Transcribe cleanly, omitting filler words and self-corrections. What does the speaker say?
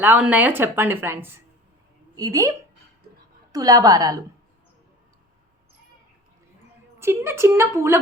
ఎలా ఉన్నాయో చెప్పండి ఫ్రెండ్స్. ఇది తులాభారాలు, చిన్న చిన్న పూల.